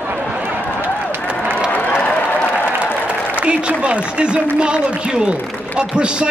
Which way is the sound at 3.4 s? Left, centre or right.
Right.